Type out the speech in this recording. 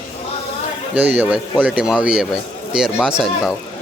જોઈ જો ભાઈ, ક્વોલિટીમાં આવીએ ભાઈ, 1362 ભાવ.